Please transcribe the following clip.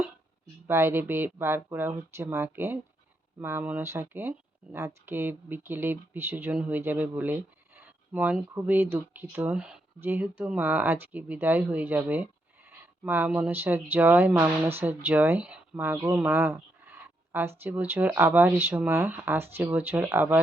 বাইরে বার করা হচ্ছে মাকে, মা মনসাকে। আজকে বিকেলে বিসর্জন হয়ে যাবে বলে মন খুবই দুঃখিত, যেহেতু মা আজকে বিদায় হয়ে যাবে। মা মনসার জয়, মা মনসার জয়। মা গো মা, আসছে বছর আবার এসো মা, আসছে বছর আবার।